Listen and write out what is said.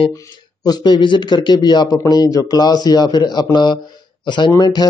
उस पर विजिट करके भी आप अपनी जो क्लास या फिर अपना असाइनमेंट है।